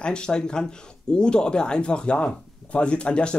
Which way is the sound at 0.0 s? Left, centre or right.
Centre.